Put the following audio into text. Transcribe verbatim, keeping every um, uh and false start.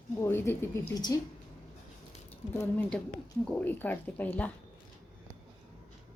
गोळी देते बीपीची. दोन मिनटं गोळी काढते पहिला.